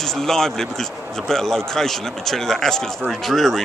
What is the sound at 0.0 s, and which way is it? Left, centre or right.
A man's voice, centre.